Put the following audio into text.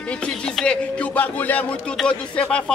Em te dizer que o bagulho é muito doido, cê vai falar.